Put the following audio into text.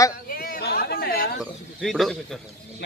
ఇప్పుడు.